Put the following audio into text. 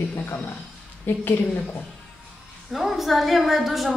Як керівнику? Ну, взагалі, ми дуже.